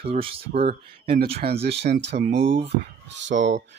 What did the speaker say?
Because we're in the transition to move. So.